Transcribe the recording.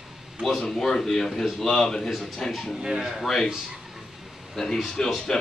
wasn't worthy of His love and His attention and His grace, that He still stepped.